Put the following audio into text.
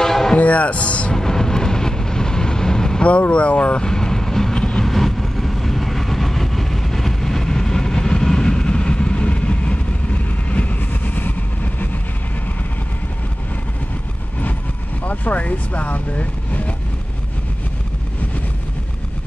Yes. Road roller. I'll try eastbound, dude. Yeah.